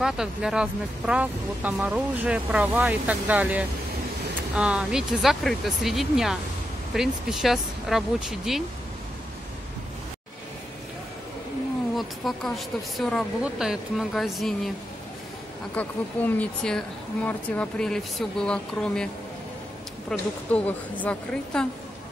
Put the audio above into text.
Для разных прав, вот там оружие, права и так далее. Видите, закрыто среди дня. В принципе, сейчас рабочий день. Ну вот, пока что все работает в магазине. А как вы помните, в марте, в апреле все было, кроме продуктовых, закрыто.